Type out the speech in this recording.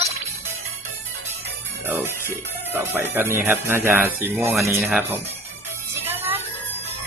โอเค ต่อไปก็นี่ครับ น่าจะสีม่วงอันนี้นะครับผม